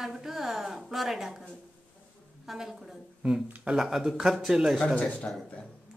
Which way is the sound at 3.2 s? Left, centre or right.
Centre.